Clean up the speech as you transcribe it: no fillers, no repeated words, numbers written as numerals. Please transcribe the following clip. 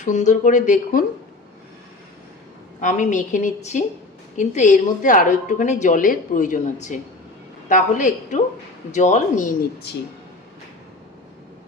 সুন্দর করে দেখুন আমি মেখে নিচ্ছি, কিন্তু এর মধ্যে আরও একটুখানি জলের প্রয়োজন আছে, তাহলে একটু জল নিয়ে নিচ্ছি।